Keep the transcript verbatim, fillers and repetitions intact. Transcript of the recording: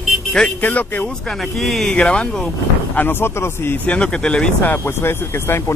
¿Qué, qué es lo que buscan aquí grabando a nosotros y siendo que Televisa pues es el que está imponiendo?